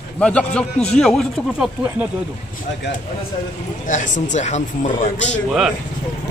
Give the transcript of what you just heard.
مذاق ديال الطنجيه هو اللي تاكل فيها الطويحنات هادو. أحسن طيحان في مراكش. واه.